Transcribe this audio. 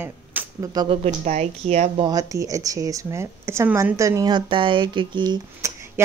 पापा को good bye किया बहुत ही अच्छे इसमें। ऐसा मन तो नहीं होता है क्योंकि।